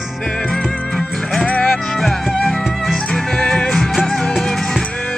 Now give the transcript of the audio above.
Im Herzschlag des Himmels, lass uns.